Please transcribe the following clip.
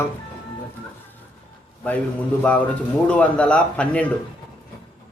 Bible ముందు భాగం నుంచి 312.